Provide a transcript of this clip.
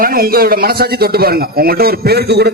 உங்களோட மனசாட்சி தொட்டு பாருங்க. உங்கள்கிட்ட ஒரு பேருக்கு கூட.